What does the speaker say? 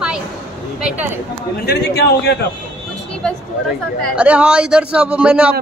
Fine, better है। अंजलि जी क्या हो गया था? कुछ नहीं, बस थोड़ा सा पैर। अरे हाँ, इधर सब मैंने।